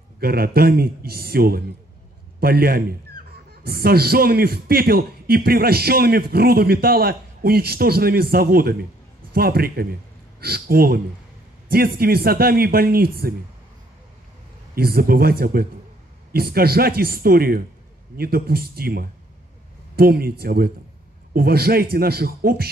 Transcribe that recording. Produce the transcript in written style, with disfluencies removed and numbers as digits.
Городами и селами, полями, сожженными в пепел и превращенными в груду металла, уничтоженными заводами, фабриками, школами, детскими садами и больницами. И забывать об этом, искажать историю недопустимо. Помните об этом. Уважайте наших общих.